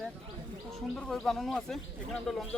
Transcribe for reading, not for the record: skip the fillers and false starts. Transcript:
খুব সুন্দরভাবে বানানো আছে। এখানে আমরা লঞ্চ।